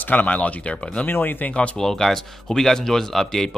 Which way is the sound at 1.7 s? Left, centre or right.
Centre.